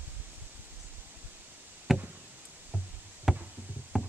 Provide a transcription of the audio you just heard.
(no speech)